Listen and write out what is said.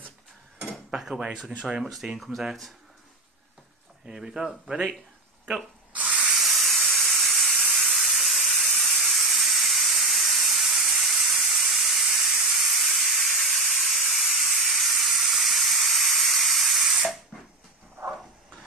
Back away so I can show you how much steam comes out. Here we go. Ready? Go!